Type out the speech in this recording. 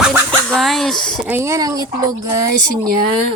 Ito, guys. Ayan ang itlog, guys, niya.